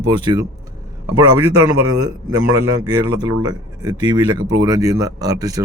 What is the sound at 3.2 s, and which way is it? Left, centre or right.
A man's voice, centre.